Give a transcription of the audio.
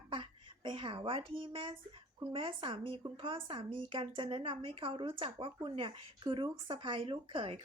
ไปหาว่าที่แม่คุณแม่สามีคุณพ่อสามีกันจะแนะนำให้เขารู้จักว่าคุณเนี่ยคือลูกสะใภ้ลูกเขย